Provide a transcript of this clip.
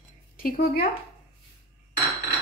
ठीक हो गया।